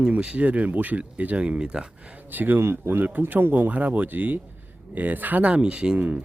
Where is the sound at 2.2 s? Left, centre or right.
Right.